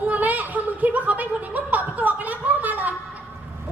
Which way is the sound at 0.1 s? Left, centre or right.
Right.